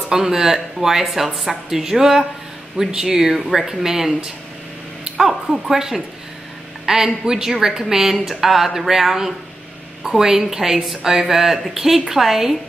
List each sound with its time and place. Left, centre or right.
0.1 s a woman's voice: centre
5.0 s a sound: centre
5.8 s a woman's voice: centre